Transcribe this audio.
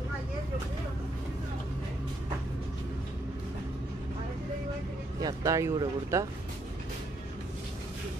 Fiyatlar euro burada.